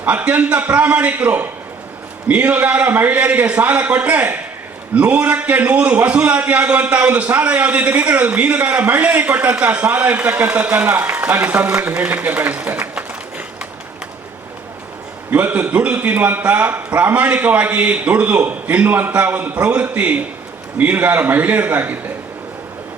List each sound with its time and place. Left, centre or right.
0.0 s a man's voice: right
15.3 s a man's voice: right